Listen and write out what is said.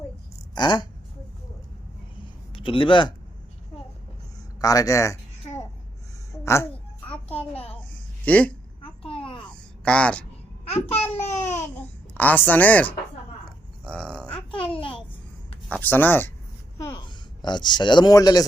হ্যাঁ, পুতুল নিবা? কার এটা? হ্যাঁ, কি কার? আহসানের? আফসানার? আচ্ছা, যত মোবাইলটা।